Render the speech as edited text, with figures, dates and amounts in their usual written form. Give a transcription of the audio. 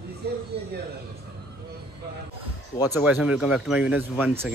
What's up guys and welcome back to my unit once again.